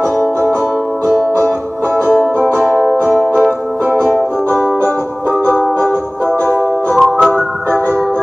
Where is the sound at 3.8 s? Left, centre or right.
Right.